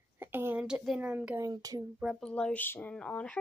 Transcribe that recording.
And then I'm going to rub lotion on her.